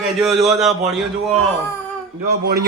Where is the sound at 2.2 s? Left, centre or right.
Right.